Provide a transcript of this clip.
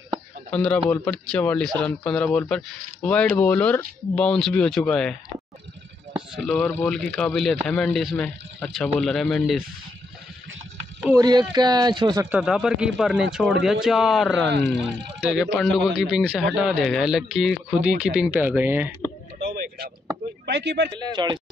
15 ball पर 44 run, 15 ball पर wide ball और बाउंस भी हो चुका है। स्लोअर बॉल की काबिलियत है मेंडिस में, अच्छा बॉलर है मेंडिस। और ये कैच हो सकता था पर कीपर ने छोड़ दिया। 4 रन। देखिए पंडू को कीपिंग से हटा दिया गया, लक्की खुद ही कीपिंग पे आ गए हैं। 40।